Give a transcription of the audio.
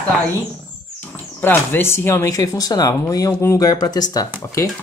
Aí pra ver se realmente vai funcionar. Vamos em algum lugar pra testar, ok?